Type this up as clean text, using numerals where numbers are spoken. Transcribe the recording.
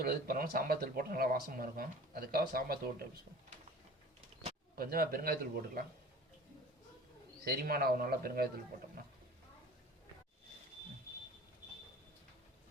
எதுக்கு பண்ணணும், சாம்பார் தூள் போட்டால் நல்லா வாசமாக இருக்கும். அதுக்காக சாம்பார் தூள் டேபிள் ஸ்பூன். கொஞ்சமாக பெருங்காயத்தூள் போட்டுக்கலாம். செரிமானம் ஆகும் நல்லா பெருங்காயத்தூள் போட்டோம்னா.